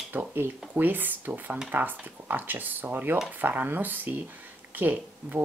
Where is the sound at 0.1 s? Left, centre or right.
Right.